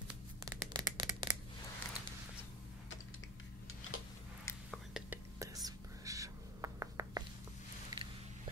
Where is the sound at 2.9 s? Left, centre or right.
Left.